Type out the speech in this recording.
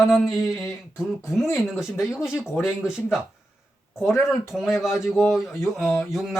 이 불구멍에 있는 것입니다. 이것이 고래인 것입니다. 고래를 통해 가지고.